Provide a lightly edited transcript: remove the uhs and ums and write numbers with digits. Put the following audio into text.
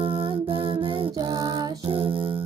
በምልጃሽ።